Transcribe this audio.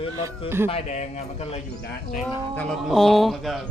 รถซื้อป้ายแดงอะมันก็เลยอยู่นะได้นานถ้ารถมือสองมันก็